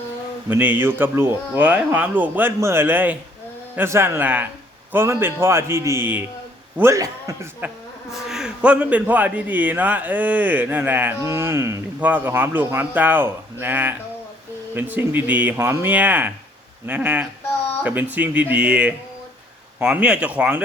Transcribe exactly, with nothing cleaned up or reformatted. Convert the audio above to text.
มื้อนี้อยู่กับลูกโอ้ยหอมลูกเบิดมื้อเลย จังซั่นล่ะ คนมันเป็นพ่อที่ดีเว้ย คนมันเป็นพ่อที่ดีเนาะเออนั่นแหละ อืมเป็นพ่อก็หอมลูกหอมเต้านะฮะ เป็นสิ่งที่ดีหอมเมีย นะฮะ ก็เป็นสิ่งที่ดี หอมเมียเจ้าของ